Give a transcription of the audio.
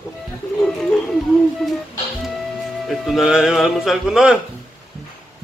Ito na lang yung almusal ko noon.